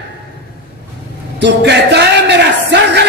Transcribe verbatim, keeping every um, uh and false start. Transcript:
तू कहता है मेरा सर।